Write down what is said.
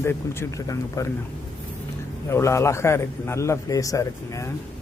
குளிச்சுட்டு இருக்காங்க பாருங்கள். எவ்வளோ அழகாக இருக்குது, நல்ல பிளேஸாக இருக்குங்க.